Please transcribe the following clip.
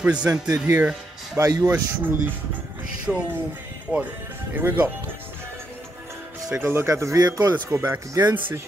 Presented here by yours truly, Showroom Auto. Here we go. Let's take a look at the vehicle. Let's go back again. See.